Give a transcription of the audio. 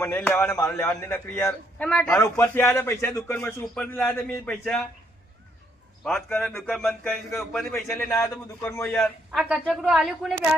નહીં લેવાના, મારે લેવાના નહીં નકરી યાર. એ માટે મારા ઉપરથી આવ્યા હતા પૈસા દુકાનમાં, શું ઉપરથી લાવ્યા હતા મેં પૈસા? વાત કરે, દુકાન બંધ કરી છે, ઉપરથી પૈસા લઈને આવ્યા તો હું દુકાનમાં યાર. આ કચકડું આલ્યું કોને?